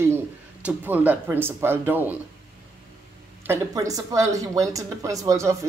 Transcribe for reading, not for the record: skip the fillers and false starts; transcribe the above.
To pull that principal down. And the principal, he went to the principal's office.